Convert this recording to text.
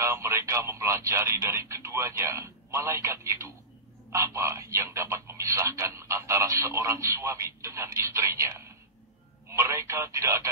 Mereka mempelajari dari keduanya, malaikat itu, apa yang dapat memisahkan antara seorang suami dengan istrinya. Mereka tidak akan.